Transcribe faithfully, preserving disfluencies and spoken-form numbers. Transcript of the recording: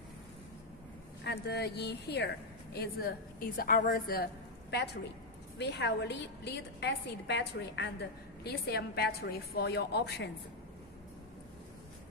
And in here is, is our the battery. We have lead acid battery and lithium battery for your options.